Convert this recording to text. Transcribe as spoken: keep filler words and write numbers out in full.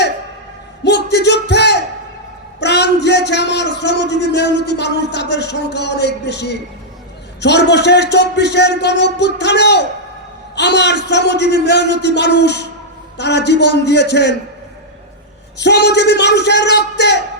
মুক্তিযুদ্ধে প্রাণ দিয়েছে আমার শ্রমজীবী মেহনতি মানুষ, তাদের সংখ্যা অনেক বেশি। সর্বশেষ চব্বিশের গণ অভ্যুত্থানেও আমার শ্রমজীবী মেহনতি মানুষ তারা জীবন দিয়েছেন। শ্রমজীবী মানুষের রক্তে।